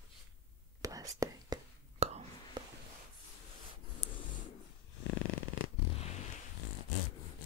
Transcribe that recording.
Plastic comb.